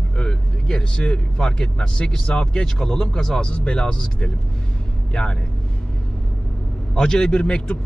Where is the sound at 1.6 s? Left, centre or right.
Left.